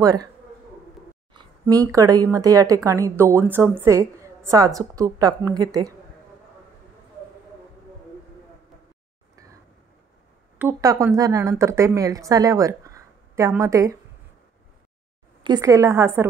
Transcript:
मी कढईमध्ये या ठिकाणी 2 चमचे साजूक तूप टाकून घेते. तूप टाकून झाल्यानंतर ते मेल्ट झाल्यावर त्यामध्ये किसलेला हा सर्व.